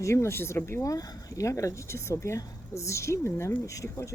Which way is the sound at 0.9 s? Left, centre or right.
Left.